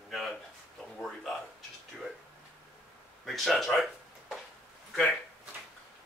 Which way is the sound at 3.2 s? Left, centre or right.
Centre.